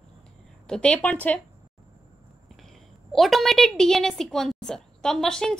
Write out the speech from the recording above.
તો તે પણ છે. ઓટોમેટેડ ડીએનએ સિક્વન્સર, તો આ મશીન.